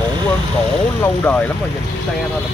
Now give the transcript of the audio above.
Cổ lâu đời lắm rồi, nhìn chiếc xe thôi là.